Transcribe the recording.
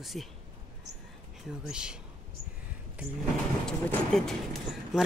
སི། ཡོ་ག་ཤི། དེ་ལས་ཅོ་པ་ཅི་ཏེ། ང་